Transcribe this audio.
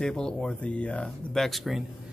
Table or the back screen.